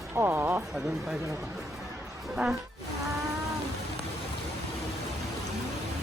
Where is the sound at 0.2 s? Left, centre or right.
Right.